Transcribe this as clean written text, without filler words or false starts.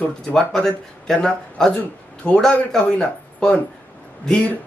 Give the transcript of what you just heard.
सोडतीची वाट पाहत आहेत, त्यांना अजून थोडा वेळ का होईना पण धीर.